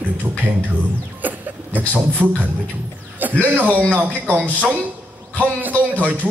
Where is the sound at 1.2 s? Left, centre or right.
Right.